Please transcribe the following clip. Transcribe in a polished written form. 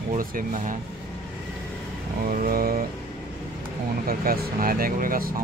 गोड़ से में है। और ऑन करके सुना देंगे का।